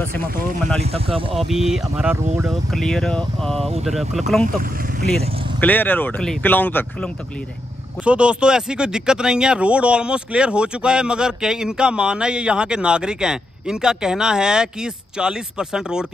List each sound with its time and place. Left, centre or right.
0.7 s speech: centre
1.3 s speech: centre
5.6 s speech: centre